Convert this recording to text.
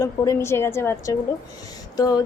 করে মিশে গেছে বাচ্চাগুলো। তো।